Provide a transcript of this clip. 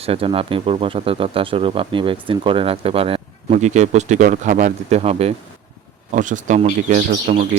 সেজন্য আপনি পূর্ব সতর্কতা স্বরূপ আপনি ভ্যাকসিন করে রাখতে পারেন। মুরগিকে পুষ্টিকর খাবার দিতে হবে। অসুস্থ মুরগিকে সুস্থ মুরগি।